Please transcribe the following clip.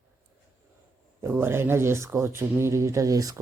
ఎవరైనా చేసుకోవచ్చు, మీరు గిట్ట చేసుకో.